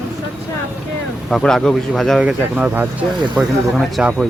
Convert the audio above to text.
পাকোড়া আগেও বেশি ভাজা হয়ে গেছে, এখন আর ভাজছে। এরপর কিন্তু দোকানে চাপ হয়ে।